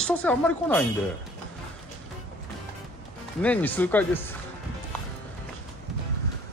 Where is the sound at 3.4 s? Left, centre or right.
Centre.